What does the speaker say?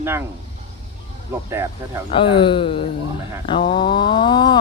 นั่ง หลบแดดแถวๆนี้ เออ ได้ นะฮะ อ๋อ